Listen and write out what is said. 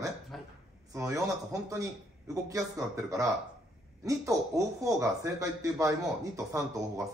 ね。はい。その世の中本当に動きやすくなってるから、2と追う方が正解っていう場合も、2と3と追う方が